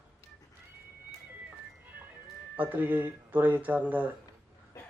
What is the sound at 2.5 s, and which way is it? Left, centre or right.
Speech, right.